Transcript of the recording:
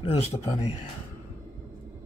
There's the penny.